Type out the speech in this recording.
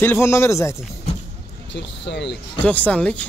Telefon nomeringizni ayting. 90lik. 90lik.